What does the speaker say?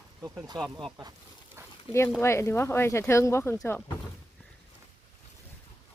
ยกเครื่องซ่อมออกก่อน เลี้ยงไว้อันนี้ว่าไว้ใช้เทิงบ่เครื่องชอบ